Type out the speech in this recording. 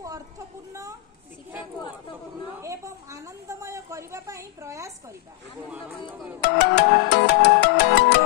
ଅର୍ଥପୂର୍ଣ୍ଣ ଶିକ୍ଷାକୁ ଅର୍ଥପୂର୍ଣ୍ଣ ଏବଂ ଆନନ୍ଦମୟ କରିବା ପାଇଁ ପ୍ରୟାସ କରିବା।